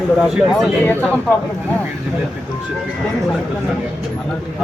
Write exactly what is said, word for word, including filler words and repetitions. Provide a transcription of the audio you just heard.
याचा पण प्रॉब्लेम आहे ना. बीड जिल्ह्यातील दहशत.